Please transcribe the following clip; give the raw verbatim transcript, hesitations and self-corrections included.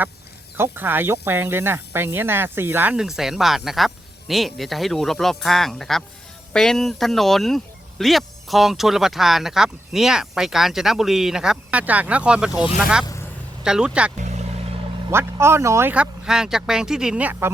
เขาขายยกแปลงเลยนะ แปลงนี้นะสี่ล้านหนึ่งแสนบาทนะครับ นี่เดี๋ยวจะให้ดูรอบๆข้างนะครับ เป็นถนนเลียบคลองชลประทานนะครับ เนี่ยไปกาญจนบุรีนะครับ มาจากนครปฐมนะครับ จะรู้จัก วัดอ้อน้อยครับ ห่างจากแปลงที่ดินเนี่ยประ